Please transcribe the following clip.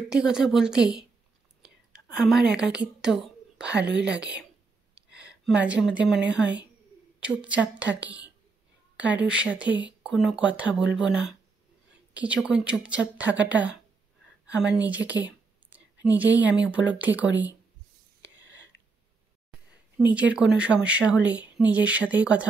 সত্যি কথা বলতে আমার একাকিত্ব ভালোই লাগে। মাঝে মধ্যে মনে হয় চুপচাপ থাকি, কারোর সাথে কোনো কথা বলবো না। কিছুক্ষণ চুপচাপ থাকাটা আমার নিজেকে নিজেই আমি উপলব্ধি করি। নিজের কোনো সমস্যা হলে নিজের সাথেই কথা।